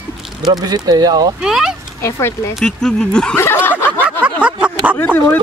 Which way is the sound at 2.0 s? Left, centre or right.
Left.